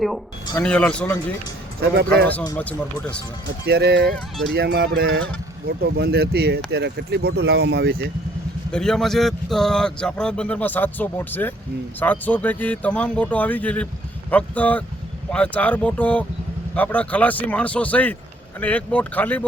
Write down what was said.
કનૈયાલાલ સોલંકી. સાહેબ, માછીમાર boat association. અત્યારે દરિયામાં આપણે બોટો બંધ હતી, અત્યારે કેટલી બોટો લાવવામાં આવી છે? દરિયામાં જે જાફરાબાદ બંદરમાં 700 બોટ છે. 700 પૈકી તમામ બોટો આવી ગયેલી, ફક્ત ચાર બોટો આપણા ખલાસી માણસો સહિત અને એક બોટ ખાલી.